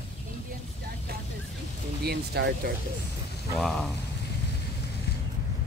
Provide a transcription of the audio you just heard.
Indian star tortoise. Indian star tortoise. Wow.